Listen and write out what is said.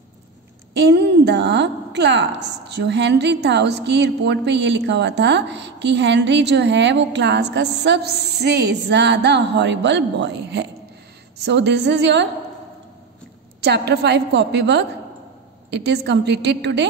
In the class. जो Henry था उसकी रिपोर्ट पे ये लिखा हुआ था कि हेनरी जो है वो क्लास का सबसे ज़्यादा हॉरिबल बॉय है। So this is your chapter 5 copy work. It is completed today.